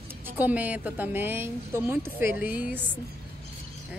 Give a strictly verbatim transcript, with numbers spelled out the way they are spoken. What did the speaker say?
Que comenta também. Tô muito feliz.